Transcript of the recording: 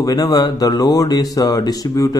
Whenever the load is distributed